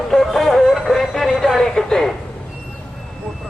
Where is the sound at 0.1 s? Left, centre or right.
Centre.